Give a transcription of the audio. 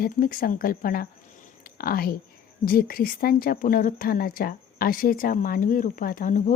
आध्यात्मिक संकल्पना आहे, जी ख्रिस्ताच्या पुनरुत्थानाच्या आशेचा मानवी रूपात अनुभव.